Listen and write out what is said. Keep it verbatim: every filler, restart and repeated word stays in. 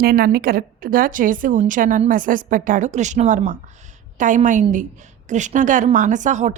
నేను అన్ని కరెక్ట్గా చేసి ఉంచానని మెసేజ్ పెట్టాడు కృష్ణవర్మ. టైం అయింది. కృష్ణ గారు మానస హోటల్.